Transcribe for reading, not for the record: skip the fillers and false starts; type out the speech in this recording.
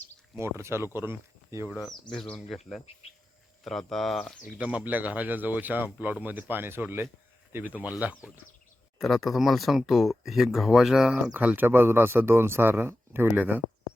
Motor चालू करून एवढं भिजवून घेतलं. तर आता एकदम आपल्या घराच्या जवळच्या प्लॉटमध्ये पाणी सोडले, ते बी तुम्हाला दाखवतो. तर आता तुम्हाला सांगतो, हे गव्हाच्या खालच्या बाजूला असं दोन सार ठेवले.